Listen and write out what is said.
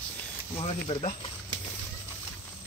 Vamos a ver si es verdad.